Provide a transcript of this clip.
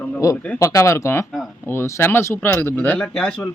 ஓ, பக்காவாக இருக்கும். ஓ, செம்ம சூப்பராக இருக்குது பிரதர். இதெல்லாம் கேஷுவல்.